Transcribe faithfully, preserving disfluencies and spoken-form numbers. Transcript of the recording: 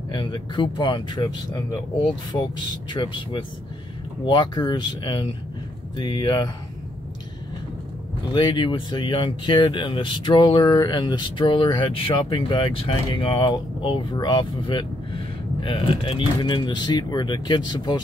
And the coupon trips and the old folks trips with walkers and the uh, lady with the young kid and the stroller, and the stroller had shopping bags hanging all over off of it, uh, and even in the seat where the kid's supposed